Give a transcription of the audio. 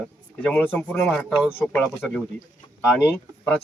त्याच्यामुळे संपूर्ण महाराष्ट्रावर शोककळा पसरली होती आणि.